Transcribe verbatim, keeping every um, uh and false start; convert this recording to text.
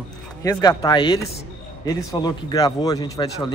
Resgatar eles. Eles falou que gravou, a gente vai deixar o link.